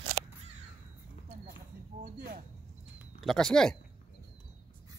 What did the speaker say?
Lakas nga eh.